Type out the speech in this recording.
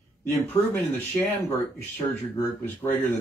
The improvement in the sham surgery group was greater than